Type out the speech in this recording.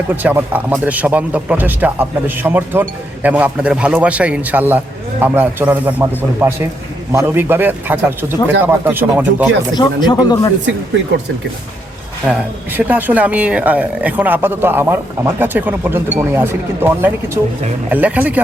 করছি আমাদের সবান্ত প্রচেষ্টা, আপনাদের সমর্থন এবং আপনাদের ভালোবাসায় ইনশাল্লাহ আমরা চুনারুঘাট মাধবপুরের পাশে মানবিকভাবে থাকার সুযোগ পেতাম। আপনার সবাই আমাদের দোয়া করবেন। সকল ধরনের ফিল করছেন কিনা? হ্যাঁ, সেটা আসলে আমি এখন আপাতত আমার কাছে এখনো পর্যন্ত কোনো আসেনি, কিন্তু অনলাইনে কিছু লেখালেখি।